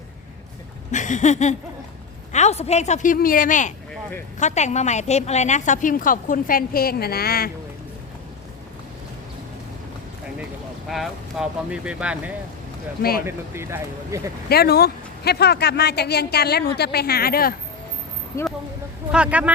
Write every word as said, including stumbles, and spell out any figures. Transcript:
เอ้าเพลงสาวพิมพ์มีเลยแม่ เขาแต่งมาใหม่เพลงอะไรนะสาวพิมพ์ขอบคุณแฟนเพลงนะนะ ทางนี้ก็บอกพาพอพอมีไปบ้านเนี่ยเผื่อพ่อเล่นดนตรีได้วันนี้ เดี๋ยวหนู ให้พ่อกลับมาจากเวียงจันทน์แล้วหนูจะไปหาเด้อ นี่ พ่อกลับมา